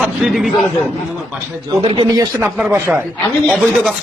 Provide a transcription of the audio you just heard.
Degree কলেজে ওদেরকে নিয়ে এসেছেন আপনার বাসায় অবৈধ কাজ।